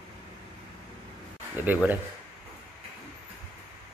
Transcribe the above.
Để bê qua đây.